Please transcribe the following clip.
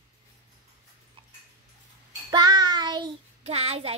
Bye, guys. I